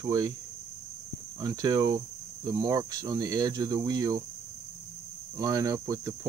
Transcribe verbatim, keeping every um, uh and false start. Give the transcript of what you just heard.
Way until the marks on the edge of the wheel line up with the point.